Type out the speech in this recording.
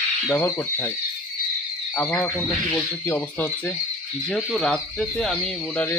ব্যবহার করতে হয়। আবহাওয়া কোনটা কি বলছে, কি অবস্থা হচ্ছে। যেহেতু রাত্রেতে আমি বোর্ডারে।